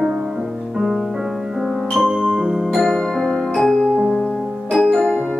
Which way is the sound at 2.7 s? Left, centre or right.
Centre.